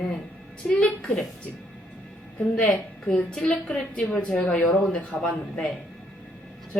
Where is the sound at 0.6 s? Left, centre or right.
Centre.